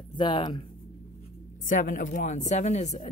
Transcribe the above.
The Seven of Wands. Seven is